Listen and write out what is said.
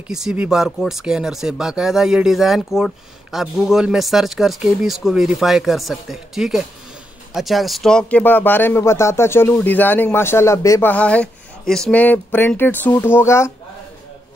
किसी भी barcode scanner से। बाकायदा ये डिज़ाइन कोड आप गूगल में सर्च करके भी इसको वेरीफाई कर सकते हैं, ठीक है। अच्छा, स्टॉक के बारे में बताता चलूँ, डिज़ाइनिंग माशाल्लाह बेबहा है। इसमें प्रिंटेड सूट होगा।